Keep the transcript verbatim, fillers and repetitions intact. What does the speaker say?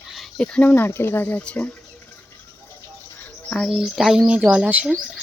এখানেও নারকেল গাছ আছে। আর এই টাইমে জল আসে।